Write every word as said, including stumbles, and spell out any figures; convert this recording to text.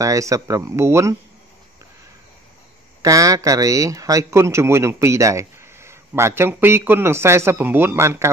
សែសិបប្រាំបួន k ការ៉េហើយគុណជាមួយនឹងពីរដែរ។ បាទអញ្ចឹងពីរគុណនឹងសែសិបប្រាំបួនបាន។